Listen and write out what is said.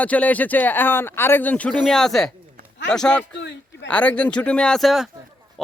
চলে এসেছে। এখন আরেকজন ছোট মিয়া আছে দর্শক, আরেকজন ছোট মিয়া আছে।